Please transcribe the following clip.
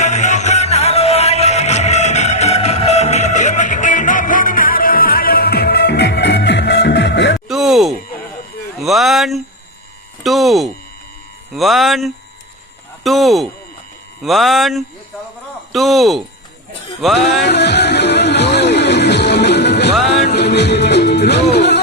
2 1 2 1 2 1 2 1 2 1 2.